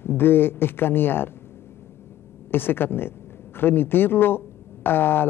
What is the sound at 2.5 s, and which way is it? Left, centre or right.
A man's voice, left.